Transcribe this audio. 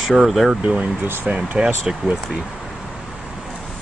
Sure they're doing just fantastic with the.